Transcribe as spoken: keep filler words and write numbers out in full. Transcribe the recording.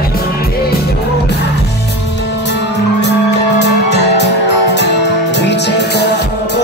We take our.